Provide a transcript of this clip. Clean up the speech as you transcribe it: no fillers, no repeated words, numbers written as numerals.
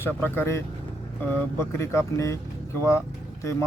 अशा प्रकारे बकरी कापणे किंवा ते.